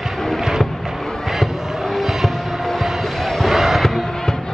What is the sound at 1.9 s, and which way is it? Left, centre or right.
Music, centre.